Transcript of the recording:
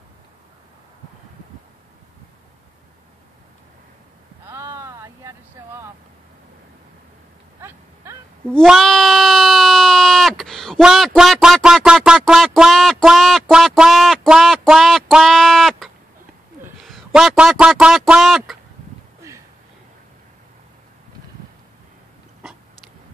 Ah, he had to show off. Quack! Quack, quack, quack, quack, quack, quack, quack, quack, quack, quack, quack, quack, quack, quack. Quack, quack, quack, quack, quack.